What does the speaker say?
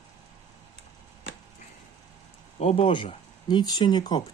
O Boże, nic się nie kopci.